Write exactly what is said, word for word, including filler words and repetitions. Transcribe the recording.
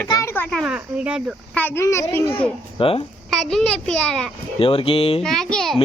కాడికి పోతాను ఈరోజు తగ్గి నొప్పి నీకు. ఆ? తగ్గి నొప్పి. ఎవరికి? నాకే.